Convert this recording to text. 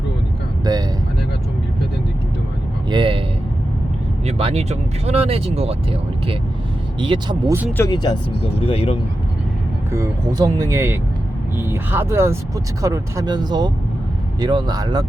들어오니까 네. 안에가 좀 밀폐된 느낌도 많이 받고. 예. 이게 많이 좀 편안해진 것 같아요. 이렇게 이게 참 모순적이지 않습니까? 우리가 이런 그 고성능의 이 하드한 스포츠카를 타면서 이런 안락.